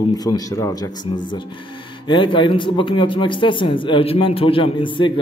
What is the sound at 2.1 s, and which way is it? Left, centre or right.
Speech, centre.